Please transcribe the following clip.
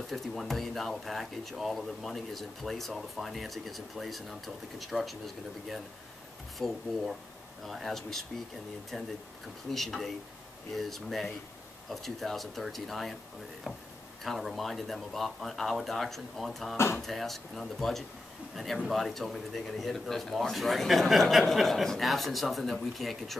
$51 million package. All of the money is in place, all the financing is in place, and I'm told the construction is going to begin full bore as we speak, and the intended completion date is May of 2013. I kind of reminded them of our doctrine, on time, on task, and under budget, and everybody told me that they're going to hit those marks, right? Absent something that we can't control.